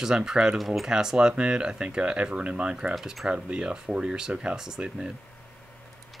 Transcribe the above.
As I'm proud of the little castle I've made, I think everyone in Minecraft is proud of the 40 or so castles they've made.